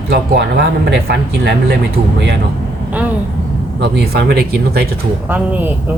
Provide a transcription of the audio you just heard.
รอบก่อนนะว่ามันไม่ได้ฟันกินแล้วมันเลยไม่ถูกเลยยายเนาะ อืม รอบนี้ฟันไม่ได้กินต้องใช้จะถูก วันนี้